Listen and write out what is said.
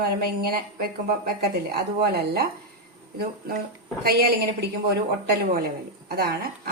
വരുമ്പോൾ ഇങ്ങനെ വെക്കുമ്പോൾ വെക്കത്തില്ലേ, അതുപോലല്ല. ഇത് കയ്യാൽ ഇങ്ങനെ പിടിക്കുമ്പോൾ ഒരു ഒട്ടൽ പോലെ വരും. അതാണ്.